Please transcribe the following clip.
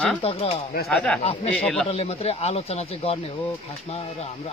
चिन्तक र आफ्नै सपोर्टरले मात्रै आलोचना चाहिँ गर्ने हो खासमा। र हाम्रो।